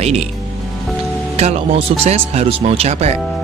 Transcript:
Ini. Kalau mau sukses harus mau capek.